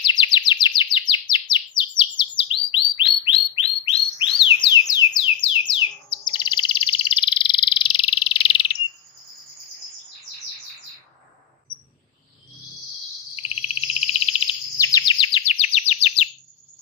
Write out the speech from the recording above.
(no speech)